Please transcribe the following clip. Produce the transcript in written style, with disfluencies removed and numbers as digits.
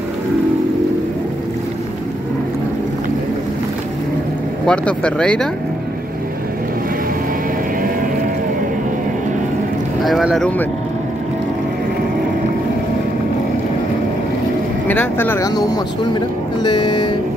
Cuarto Ferreira. Ahí va el Larumbe. Mirá, está largando humo azul, mirá. El de...